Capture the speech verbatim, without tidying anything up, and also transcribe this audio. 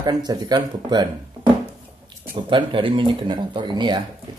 Akan jadikan beban beban dari mini generator ini ya.